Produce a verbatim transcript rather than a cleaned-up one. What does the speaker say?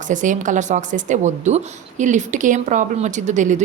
Same colour socks వేస్తే వద్దు. ఈ లిఫ్ట్కి ఏం ప్రాబ్లం వచ్చిందో తెలీదు.